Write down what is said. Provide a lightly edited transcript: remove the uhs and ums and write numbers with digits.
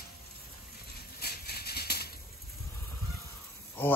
Oh,